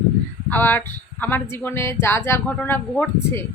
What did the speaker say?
আবার আমার জীবনে যা যা ঘটনা ঘটছে।